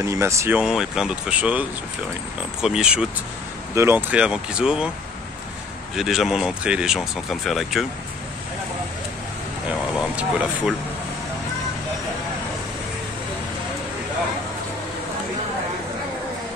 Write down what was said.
Animations et plein d'autres choses. Je vais faire un premier shoot de l'entrée avant qu'ils ouvrent. J'ai déjà mon entrée, les gens sont en train de faire la queue. Et on va voir un petit peu la foule.